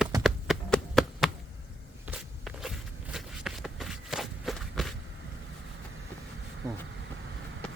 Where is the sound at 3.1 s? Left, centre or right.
Centre.